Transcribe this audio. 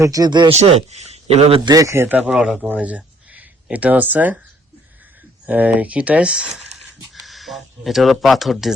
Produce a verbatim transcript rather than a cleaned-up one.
ফ্যাক্টরিতে এসে এভাবে দেখে তারপর অর্ডার করুন। এই যে এটা হচ্ছে এই কি টাইলস, এটা হলো পাথর ডিজাইন।